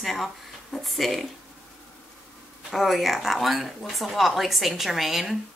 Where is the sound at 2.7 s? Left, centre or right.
Centre.